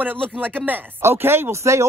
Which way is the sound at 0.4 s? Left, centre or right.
Right.